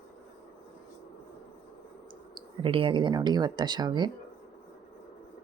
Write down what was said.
ರೆಡಿಯಾಗಿದೆ ನೋಡಿ ಒತ್ತ ಶಾವಿಗೆ.